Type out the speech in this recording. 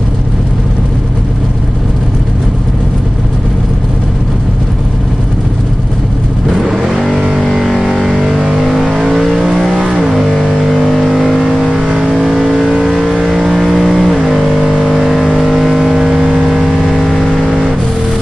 (no speech)